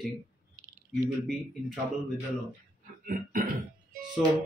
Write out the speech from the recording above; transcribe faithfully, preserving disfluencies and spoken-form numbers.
You will be in trouble with the law. So.